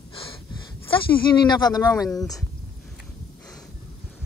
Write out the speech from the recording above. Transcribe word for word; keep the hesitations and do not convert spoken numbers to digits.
It's actually heating up at the moment.